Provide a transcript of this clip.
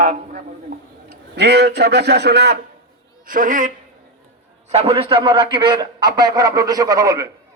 জি সদস্য সোনার শহীদ সাইফুল ইসলাম রাকিবের আব্বা এখন আপনার উদ্দেশ্যে কথা বলবেন।